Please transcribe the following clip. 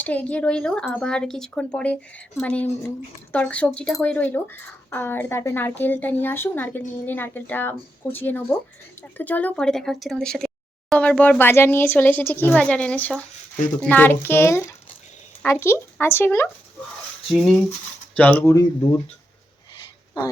এগিয়ে রইলো, আবার কিছুক্ষণ পরে মানে সবজিটা হয়ে রইলো। আর তারপরে নারকেলটা নিয়ে আসুক, নারকেল নিয়ে এলে নারকেলটা কুচিয়ে নেবো। তো চলো পরে দেখা হচ্ছে তোমাদের সাথে। আমার বর বাজার নিয়ে চলে এসেছে। কি বাজার এনেছো? এই তো। নারকেল আর কি আছে এগুলো? চিনি, চালগুড়ি, দুধ।